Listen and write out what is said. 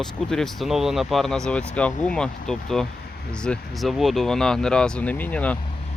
Скутері встановлена парна заводська гума, тобто з заводу вона ні разу не міняна.